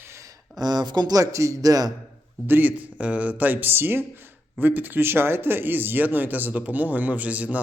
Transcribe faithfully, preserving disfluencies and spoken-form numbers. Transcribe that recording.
Е, В комплекті йде дріт е, Type-C. Ви підключаєте і з'єднуєте за допомогою. Ми вже з'єднали.